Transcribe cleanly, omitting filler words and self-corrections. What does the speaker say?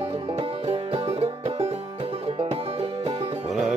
When I